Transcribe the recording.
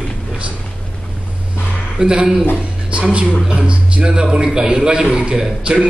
있어요. 근데 한 30, 한 지나다 보니까 여러 가지로 이렇게 젊은